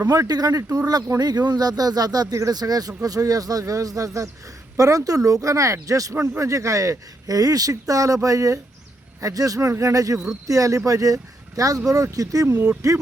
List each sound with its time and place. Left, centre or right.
0.1 s speech: right